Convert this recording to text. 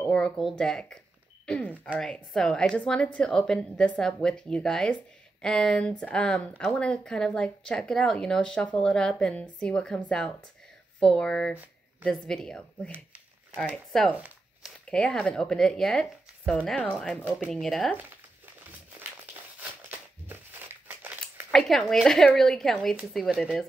Oracle deck. All right, so I just wanted to open this up with you guys, and I want to kind of like check it out, you know, shuffle it up and see what comes out for this video. Okay. All right, so, okay, I haven't opened it yet. So now I'm opening it up. I can't wait. I really can't wait to see what it is.